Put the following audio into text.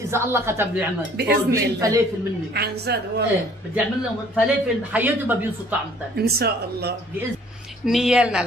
إذا الله كتب لي عمر بإذن الله. فلافل منك. عن جد والله. إيه بدي اعمل لهم فلافل بحياتهم ما بينسوا طعمتها. ان شاء الله. بإذن. نيالنا.